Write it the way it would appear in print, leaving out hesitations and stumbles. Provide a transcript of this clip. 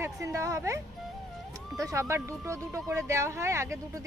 Vaccine দেওয়া হবে। তো সবার দুটো দুটো করে দেওয়া হয়, আগে দুটো।